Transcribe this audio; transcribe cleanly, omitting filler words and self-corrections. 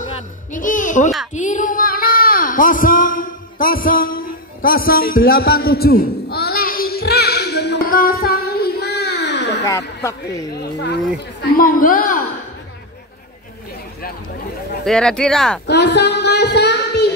Niki dirungokno. 00087. Oleh Ikra 05. Katak iki. Monggo. Ready ra? 00.